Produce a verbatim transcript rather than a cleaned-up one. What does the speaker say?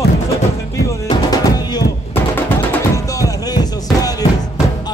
Nosotros en vivo desde el escenario, a través de todas las redes sociales.